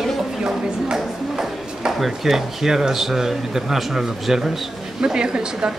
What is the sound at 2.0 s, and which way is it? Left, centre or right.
Speech, centre.